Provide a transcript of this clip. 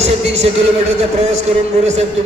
300 किलोमीटरचा प्रवास करून मोरे साहेब.